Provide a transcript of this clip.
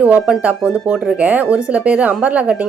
Open top வந்து போட்டிருக்கேன். ஒரு சில பேர் அம்பர்லா கட்டிங்.